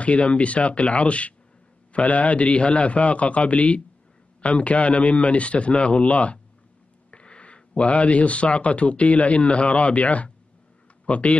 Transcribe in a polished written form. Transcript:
آخذا بساق العرش، فلا أدري هل أفاق قبلي أم كان ممن استثناه الله. وهذه الصعقة قيل إنها رابعة، وقيل.